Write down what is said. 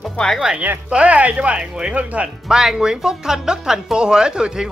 Bóc khóa các bạn nha. Tới ai cho bạn Nguyễn Hưng Thịnh, bạn Nguyễn Phúc Thanh Đức, thành phố Huế, Thừa Thiên.